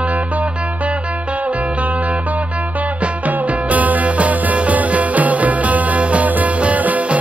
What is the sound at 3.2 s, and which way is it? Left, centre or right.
Music, right.